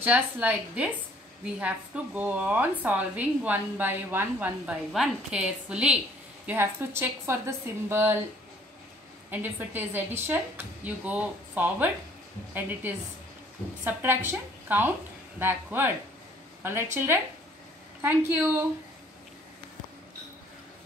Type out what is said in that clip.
Just like this, we have to go on solving one by one, one by one carefully. You have to check for the symbol, and if it is addition, you go forward, and it is subtraction, count backward. Alright children, thank you.